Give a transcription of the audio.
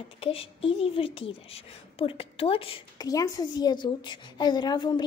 E divertidas, porque todos, crianças e adultos, adoravam brincar.